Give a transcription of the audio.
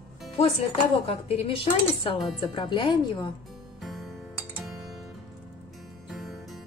После того, как перемешали салат, заправляем его.